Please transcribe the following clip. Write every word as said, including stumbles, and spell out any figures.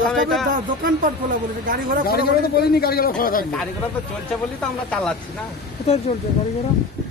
দোকানপাট খোলা বলেছে, গাড়ি ঘোড়া গাড়ি ঘোড়া তো বলিনি, গাড়ি ঘোড়া খোলা থাকবে। গাড়ি ঘোড়া তো চলছে বলেই তো আমরা চালাচ্ছি না। কোথায় চলছে গাড়ি ঘোড়া?